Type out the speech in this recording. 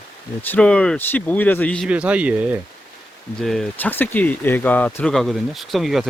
7월 15일에서 20일 사이에 이제 착색기가 들어가거든요. 숙성기가.